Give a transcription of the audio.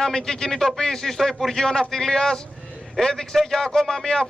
Δυναμική κινητοποίηση στο Υπουργείο Ναυτιλίας έδειξε για ακόμα μία